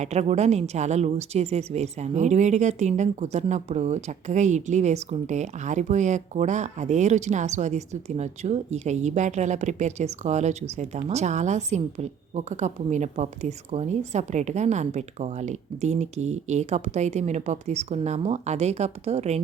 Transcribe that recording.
Batter కూడా నేను చాలా లూజ్ చేసేసి వేసాను. వేడివేడిగా తినడం కుదరినప్పుడు చక్కగా ఇడ్లీ వేసుకుంటే ఆరిపోయాక కూడా అదే రుచిని ఆస్వాదిస్తూ తినొచ్చు. ఇక ఈ బ్యాటర్ ఎలా ప్రిపేర్ చేసుకోవాలో చూసేద్దామా. చాలా సింపుల్. ఒక కప్పు మినపప్పు తీసుకొని సపరేట్గా నానబెట్టుకోవాలి. దీనికి ఏ కప్పుతో అయితే మినపప్పు తీసుకున్నామో అదే కప్పుతో 2